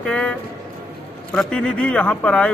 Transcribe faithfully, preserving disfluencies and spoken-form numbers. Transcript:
के प्रतिनिधि यहाँ पर आए।